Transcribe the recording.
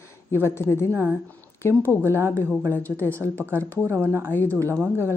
ಇವತ್ತಿನ ದಿನ ಕೆಂಪು ಗುಲಾಬಿ ಹೂಗಳ ಜೊತೆ ಸ್ವಲ್ಪ ಕರ್ಪೂರವನ್ನು, 5 ಲವಂಗಗಳನ್ನು.